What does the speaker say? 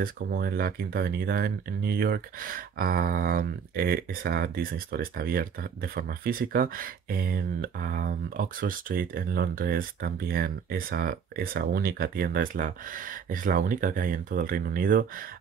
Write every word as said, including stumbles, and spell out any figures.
Como en la Quinta Avenida en, en New York, um, eh, esa Disney Store está abierta de forma física. En um, Oxford Street en Londres también esa, esa única tienda es la, es la única que hay en todo el Reino Unido.